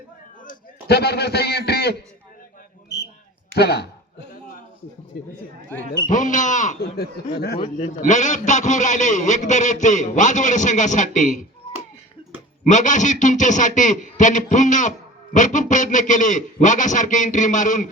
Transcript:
जबरदस्त एंट्री. चला, पुन्हा लढत दाखवून राहिले एकदरेचे वाजवडे संघासाठी. मगाशी तुमच्यासाठी त्यांनी पुन्हा भरपूर प्रयत्न केले, वाघासारखे एंट्री मारून.